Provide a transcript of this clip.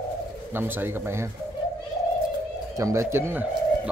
5 xị cặp này ha. 109 nè.